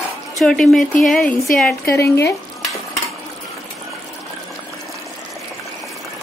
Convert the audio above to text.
छोटी मेथी है, इसे ऐड करेंगे।